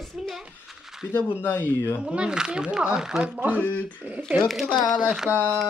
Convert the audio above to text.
İsmi ne? Bir de bundan yiyor. Bunların ismi yok mu? Ah, döktük. Döktük arkadaşlar.